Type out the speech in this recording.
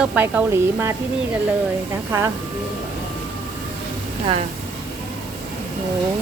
ไปเกาหลีมาที่นี่กันเลยนะคะ ค่ะ โอ้